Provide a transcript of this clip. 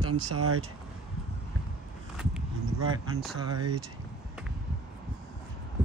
Hand side and the right hand side.